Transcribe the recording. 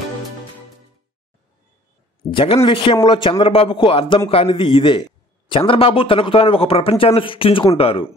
జగన్ విషయంలో చంద్రబాబుకు అర్థం కానిది ఇదే. చంద్రబాబు తనకు తాను ఒక ప్రపంచాన్ని సృష్టించుకుంటారు.